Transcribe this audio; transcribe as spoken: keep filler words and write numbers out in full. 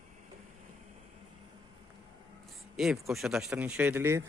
Ev qoşadaşdan inşa edilib.